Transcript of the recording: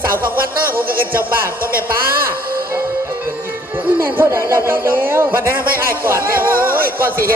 สาวของวันหน้าผมก็เอินเจ้าป้าตัวแม่ป้า นี่แม่นผู้ใดล่ะแม่แล้ว วันหน้าไม่อายกอดแม่โอ้ยก่อนสิ